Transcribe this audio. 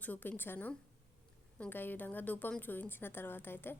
చూపించాను. ఇంకా ఈ విధంగా ధూపం చూపించిన తర్వాత అయితే.